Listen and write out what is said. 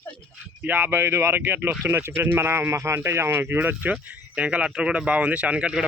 55 వరకు అట్లా వస్తుండొచ్చు ఫ్రెండ్స్. మన మహా అంటే చూడొచ్చు, వెనకాల అట్టర్ కూడా బాగుంది, షన్కట్ కూడా.